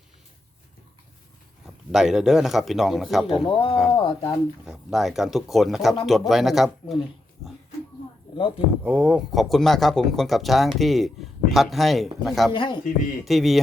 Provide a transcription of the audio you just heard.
ครับได้แล้วเด้อนะครับ พี่น้องนะครับผม เนาะอาจารย์ ครับได้กันทุกคนนะครับ จดไว้นะครับ มื้อนี้เราติด โอ้ขอบคุณมากครับ ผมคนกับช้างที่พัดให้นะครับ ให้ ทีวี ทีวี